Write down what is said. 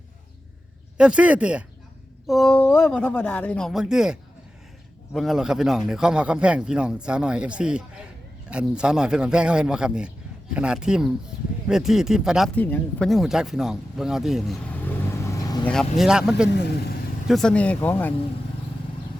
FC ติ โอ้ยบ่ธรรมดาเลยพี่น้องเบิ่งติ เบิ่งกันหรอครับพี่น้องเดี๋ยวความหักความแพงพี่น้องสาวน้อย FC อันสาวน้อยเพชรบ้านแพงเขาเห็นบ่ครับนี่ ขนาดทีมเวทีทีมประดับทีมหยังเพิ่นยังหูจักพี่น้องเบิ่งเอาที่นี่ นี่นะครับนี่ละมันเป็นจุดเสน่ห์ของอัน